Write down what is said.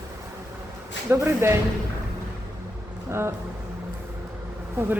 Добрий день.